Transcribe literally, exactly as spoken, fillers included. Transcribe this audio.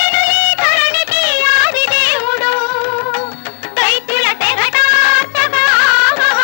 ఈ ధరణికి ఆది దేవుడు. దైత్యుల తెగటార్చగా.